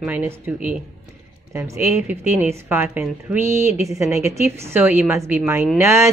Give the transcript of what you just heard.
Minus 2a times a. 15 is 5 and 3. This is a negative, so it must be minus.